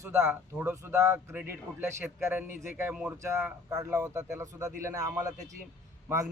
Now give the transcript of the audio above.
सुद्धा थोडंसुद्धा क्रेडिट कुठल्या शेतकऱ्यांनी जे काय मोर्चा काढला होता त्याला सुद्धा दिलं नाही. आम्हाला त्याची मागणी.